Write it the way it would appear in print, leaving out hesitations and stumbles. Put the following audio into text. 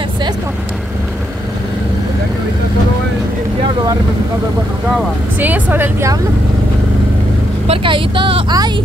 Es esto. O sea que ahorita solo el diablo va representando al Cuatro Cavas. Sí, solo el diablo. Porque ahí todo hay.